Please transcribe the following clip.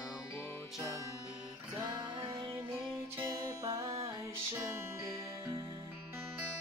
我站立在你洁白身边。